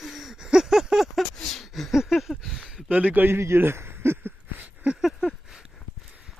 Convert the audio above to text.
Talikayî bigire.